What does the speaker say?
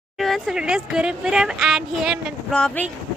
Everyone, so today is Gurupurab and here I'm vlogging.